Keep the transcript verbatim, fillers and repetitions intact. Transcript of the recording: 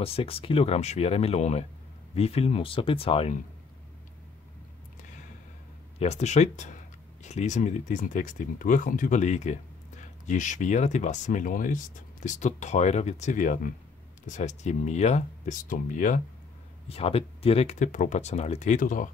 Sechs Kilogramm schwere Melone. Wie viel muss er bezahlen? Erster Schritt, ich lese mir diesen Text eben durch und überlege, je schwerer die Wassermelone ist, desto teurer wird sie werden. Das heißt, je mehr, desto mehr. Ich habe direkte Proportionalität oder auch